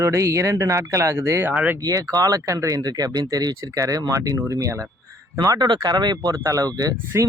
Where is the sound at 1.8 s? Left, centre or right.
Right.